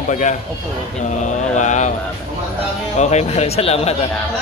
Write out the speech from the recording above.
Kumbaga. Opo, open po. Oh, wow. Okay, maraming salamat ah.